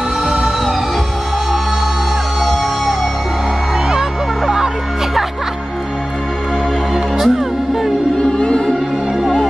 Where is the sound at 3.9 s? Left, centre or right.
Centre.